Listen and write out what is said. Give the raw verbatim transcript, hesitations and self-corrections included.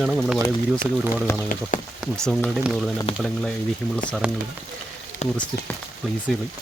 കാണാം. നമ്മുടെ പഴയ വീഡിയോസൊക്കെ ഒരുപാട് കാണാം കേട്ടോ. ഉത്സവങ്ങളുടെയും അതുപോലെ തന്നെ അമ്പലങ്ങളെ, ഐതിഹ്യമുള്ള സ്ഥലങ്ങൾ, ടൂറിസ്റ്റ് പ്ലേസുകൾ.